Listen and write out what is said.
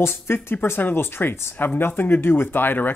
Almost 50% of those traits have nothing to do with diet or